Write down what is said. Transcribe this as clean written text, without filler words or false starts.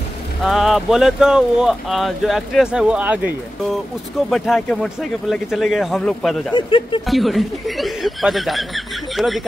बोले तो वो जो एक्ट्रेस है वो आ गई है, तो उसको बैठा के मोटरसाइकिल पर लेके चले गए। हम लोग पैदल जा रहे हैं, पैदल जा रहे हैं। चलो दिखा।